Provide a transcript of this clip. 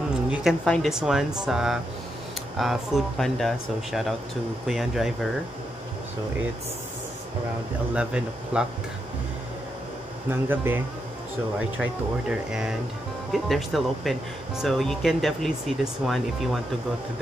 You can find this one sa Food Panda. So shout out to Kuya Driver. So it's around 11 o'clock ng gabi. So I tried to order and good, they're still open. So you can definitely see this one if you want to go to